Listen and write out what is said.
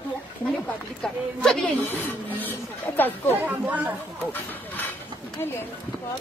Let us go.